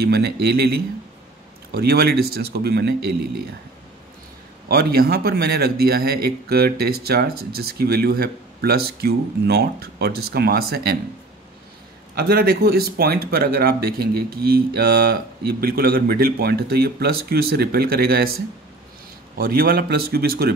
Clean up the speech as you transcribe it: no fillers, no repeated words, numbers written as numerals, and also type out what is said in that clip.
मैंने ए ले ली है और ये वाली डिस्टेंस को भी मैंने ए ले लिया है और यहाँ पर मैंने रख दिया है एक टेस्ट चार्ज जिसकी वैल्यू है plus Q not और जिसका मास है एम। अब ज़रा देखो इस पॉइंट पर अगर आप देखेंगे कि ये बिल्कुल अगर मिडिल पॉइंट है तो ये प्लस क्यू से रिपेल करेगा ऐसे और ये वाला प्लस क्यू भी इसको।